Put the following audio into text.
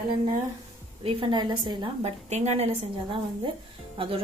எண்ணெய் ரீஃபண்ட் ஆயிலில் செய்யலாம். பட் தேங்காய் எண்ணெயில் செஞ்சால் தான் வந்து அதோட